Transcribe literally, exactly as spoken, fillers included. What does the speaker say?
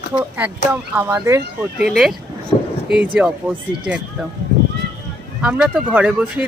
একদম আমাদের হোটেলের এই যে অপোজিট একদম। আমরা তো ঘরে বসেই।